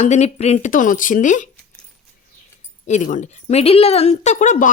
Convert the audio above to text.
బాందిని ప్రింట్తో వచ్చింది. ఇదిగోండి, మిడిల్ అంతా కూడా.